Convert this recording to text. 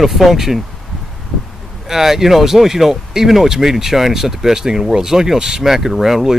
To function, you know, as long as you don't, even though it's made in China, it's not the best thing in the world. As long as you don't smack it around really